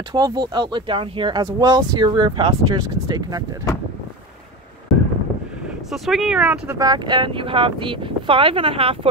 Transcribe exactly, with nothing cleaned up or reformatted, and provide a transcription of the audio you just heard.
A twelve volt outlet down here as well, so your rear passengers can stay connected. So swinging around to the back end, you have the five and a half foot